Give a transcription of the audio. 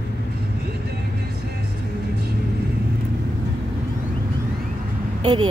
It